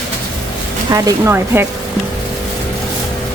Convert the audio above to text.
พาเด็กหน่อยแพ็ค